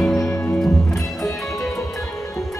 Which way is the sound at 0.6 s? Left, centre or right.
Centre.